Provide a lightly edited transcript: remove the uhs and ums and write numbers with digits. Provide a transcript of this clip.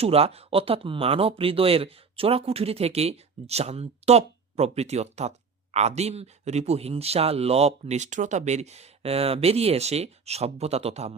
চূড়া অর্থাৎ মানব হৃদয়ের চোরাকুঠুরি থেকে জান্তব প্রবৃত্তি অর্থাৎ আদিম রিপু হিংসা, লোভ, নিষ্ঠুরতা বেরিয়ে এসে সভ্যতা তথা।